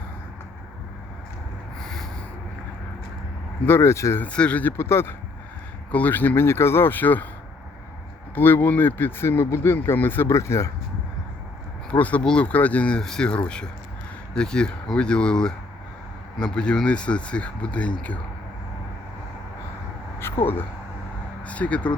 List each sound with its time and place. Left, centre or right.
1.8 s rub: centre
3.7 s speech: left
4.2 s speech: centre
4.8 s speech: left
8.4 s speech: left
10.3 s speech: left
11.9 s speech: centre
20.1 s speech: left
21.4 s speech: centre